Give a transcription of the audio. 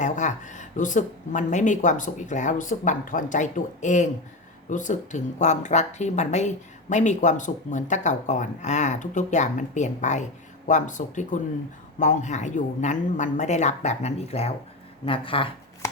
แล้วค่ะ รู้สึกมันไม่มีความสุขอีกแล้ว รู้สึกบั่นทอนใจตัวเอง รู้สึกถึงความรักที่มันไม่มีความสุขเหมือนแต่เก่าก่อน ทุกๆอย่างมันเปลี่ยนไป ความสุขที่คุณมองหาอยู่นั้นมันไม่ได้รับแบบนั้นอีกแล้วนะคะ